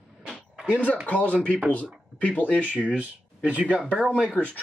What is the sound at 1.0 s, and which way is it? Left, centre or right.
Speech, left.